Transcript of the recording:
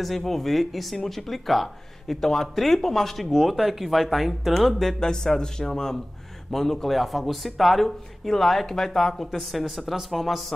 Desenvolver e se multiplicar. Então, a tripomastigota é que vai estar entrando dentro das células do sistema mononuclear fagocitário e lá é que vai estar acontecendo essa transformação.